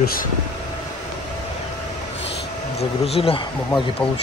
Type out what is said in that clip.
Загрузили, бумаги получили.